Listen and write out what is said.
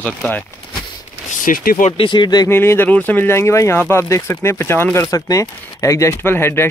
सकता है। 60-40 सीट देखने के लिए ज़रूर से मिल जाएंगी भाई। यहाँ पर आप देख सकते हैं, पहचान कर सकते हैं, एडजस्टेबल हेड।